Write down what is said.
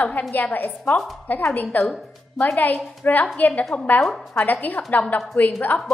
Tham gia vào eSports, thể thao điện tử. Mới đây, Riot Games đã thông báo họ đã ký hợp đồng độc quyền với Oppo.